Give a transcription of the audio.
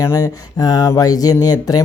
വൈജി നീ എത്രയും